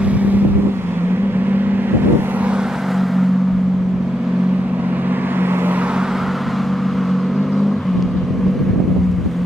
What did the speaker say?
(no speech)